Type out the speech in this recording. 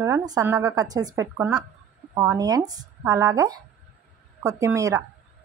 సన్నగా కట్ చేసి పెట్టుకున్న ఆనియన్స్, అలాగే కొత్తిమీర.